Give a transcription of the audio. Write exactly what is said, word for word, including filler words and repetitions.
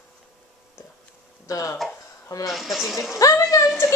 The, the I'm gonna cut something. Oh my god, it's